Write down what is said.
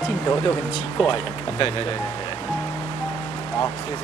镜头都很奇怪。对。好，谢谢。